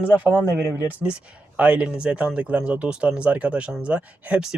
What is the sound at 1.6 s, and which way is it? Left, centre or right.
Speech, centre.